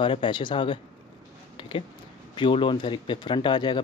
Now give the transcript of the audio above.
सारे पैचेस आ गए, ठीक है। Pure loan ferric पे फ्रंट आ जाएगा।